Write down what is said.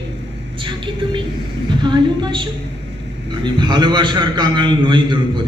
যাকে তুমি ভালোবাসো। আমি ভালোবাসার কাঙাল নই দ্রৌপদী।